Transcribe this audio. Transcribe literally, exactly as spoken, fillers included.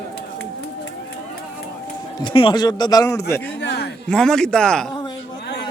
তোমার শটটা দারুণ উঠছে মামা। কি তা?